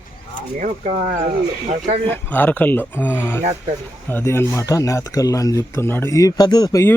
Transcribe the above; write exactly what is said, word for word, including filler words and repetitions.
మేము ఆరకల్లు. ఆ, అదే అనమాట, నేతకల్లు అని చెప్తున్నాడు. ఈ పెద్ద ఈ.